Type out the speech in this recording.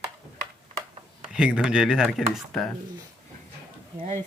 एकदम जेली सारखे दिसता. ह्या.